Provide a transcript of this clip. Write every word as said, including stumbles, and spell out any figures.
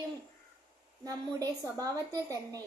നമ്മുടെ സ്വഭാവത്തിൽ തന്നെ.